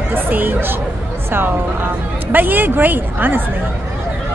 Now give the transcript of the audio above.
The sage. So, but he did great, honestly.